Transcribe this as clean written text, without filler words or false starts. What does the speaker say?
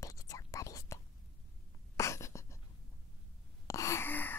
できちゃったりして。